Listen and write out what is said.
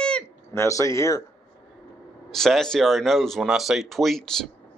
Now see here, Sassy already knows when I say tweets.